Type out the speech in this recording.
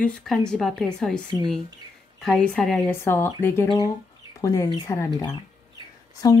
유숙한 집 앞에 서 있으니 가이사랴에서 내게로 보낸 사람이라.